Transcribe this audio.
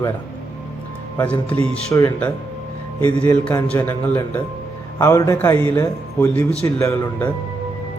വരാം. വചനത്തിൽ ഈശോയുണ്ട്, എതിരേൽക്കാൻ ജനങ്ങളുണ്ട്, അവരുടെ കയ്യിൽ ഒലിവ് ചില്ലകളുണ്ട്.